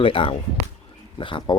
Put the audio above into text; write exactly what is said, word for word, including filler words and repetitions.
เลยเอา นะครับเพราะ